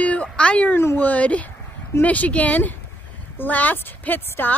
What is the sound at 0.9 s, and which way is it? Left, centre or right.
A woman's voice, left.